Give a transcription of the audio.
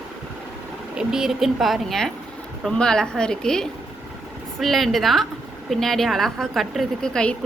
எப்படி இருக்குன்னு பாருங்கள், ரொம்ப அழகாக இருக்குது. ஃபுல் ஹேண்டு தான். பின்னாடி அழகாக கட்டுறதுக்கு கை.